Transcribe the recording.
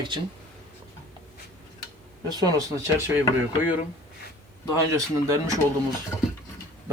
İçin. Ve sonrasında çerçeveyi buraya koyuyorum. Daha öncesinden delmiş olduğumuz.